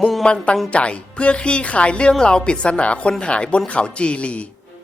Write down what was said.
มุ่งมั่นตั้งใจ เพื่อคลี่คลายเรื่องราวปริศนาคนหายบนเขาจีรี